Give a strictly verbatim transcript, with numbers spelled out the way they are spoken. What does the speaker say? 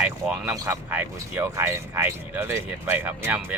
ายของน้ำครับขายก๋วยเตี๋ยวขายขายนี่แล้วเลยเฮ็ดไว้ครับย่ำเว